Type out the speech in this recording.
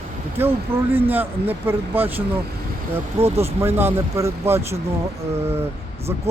Таке управління не передбачено, продаж майна не передбачено законом.